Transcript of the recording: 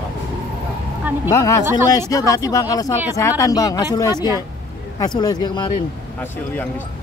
Bang, hasil USG berarti Bang, kalau soal kesehatan Bang, hasil USG. Hasil USG kemarin. Hasil yang